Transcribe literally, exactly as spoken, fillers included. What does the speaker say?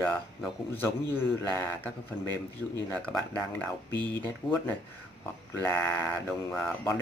Nó cũng giống như là các cái phần mềm, ví dụ như là các bạn đang đào Pi Network này hoặc là đồng uh, Bond.